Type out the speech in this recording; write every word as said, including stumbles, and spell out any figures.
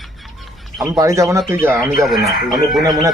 আমি বাড়ি যাবো না, তুই যা, আমি যাবো না। আমি বোনে মনে।